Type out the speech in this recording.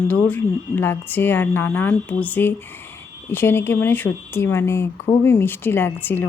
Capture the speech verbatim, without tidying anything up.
সুন্দর লাগছে আর নানান পোজে ঈশানীকে মানে সত্যি মানে খুবই মিষ্টি লাগছিল।